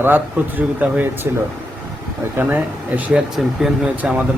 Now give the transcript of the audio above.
রাত প্রতিযোগিতা হয়েছিল, ওইখানে এশিয়ার চ্যাম্পিয়ন হয়েছে আমাদের।